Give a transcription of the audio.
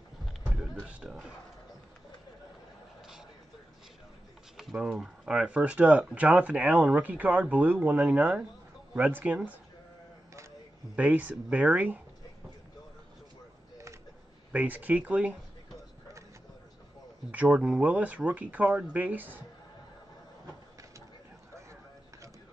Dude, this stuff. Boom. All right, first up, Jonathan Allen rookie card, blue, 199. Redskins. Base Berry. Base Kuechly. Jordan Willis rookie card, base.